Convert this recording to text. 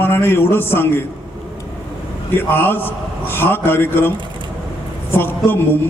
एवढंच सांगेन की आज हा कार्यक्रम फक्त मुंबई.